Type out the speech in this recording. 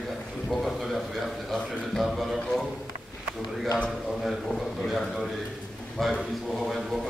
Dôchodcovia sú jasne nad 62 rokov, sú dôchodcovia, ktorí majú výsluhové dôchodky.